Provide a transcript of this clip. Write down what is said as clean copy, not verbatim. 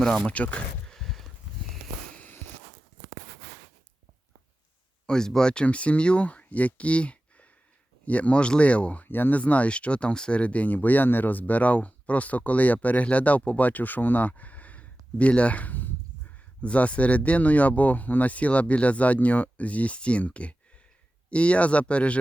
Рамочок. Ось бачимо сім'ю, які, можливо, я не знаю, що там всередині, бо я не розбирав. Просто коли я переглядав, побачив, що вона біля за серединою або вона сіла біля задньої стінки. І я запереживав.